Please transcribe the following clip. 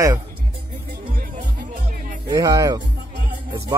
Ei, Rael.